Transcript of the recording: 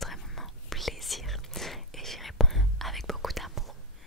Extrêmement plaisir et j'y réponds avec beaucoup d'amour.